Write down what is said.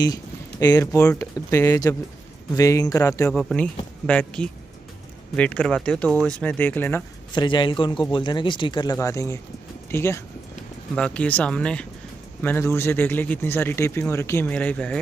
Airport पे जब weighing कराते हो आप अपनी बैग की, वेट करवाते हो, तो इसमें देख लेना फ्रेजाइल को उनको बोल देना कि स्टिकर लगा देंगे, ठीक है। बाकी ये सामने मैंने दूर से देख लिया कि इतनी सारी टेपिंग हो रखी है, मेरा ही बैग है।